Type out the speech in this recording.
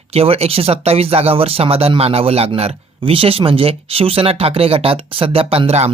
केवळ 127 जागांवर समाधान मानावं लागणार. विशेष म्हणजे शिवसेना ठाकरे गटात सध्या 15.